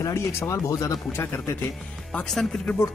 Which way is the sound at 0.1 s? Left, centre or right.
Left.